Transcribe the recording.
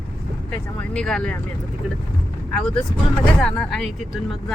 त्याच्यामुळे निघालोय आम्ही आता तिकडं. अगोदर स्कूलमध्ये जाणार आणि तिथून मग.